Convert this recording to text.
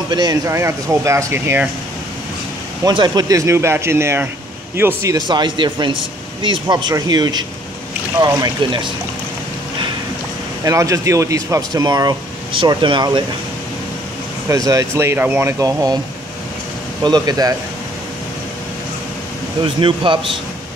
It in. So I got this whole basket here. Once I put this new batch in there, you'll see the size difference. These pups are huge. Oh my goodness. And I'll just deal with these pups tomorrow, sort them out because it's late. I want to go home. But look at that. Those new pups.